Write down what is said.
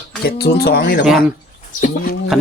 702 นี่เหรอพ่อ แม่น